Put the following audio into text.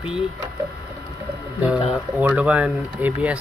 The old one ABS.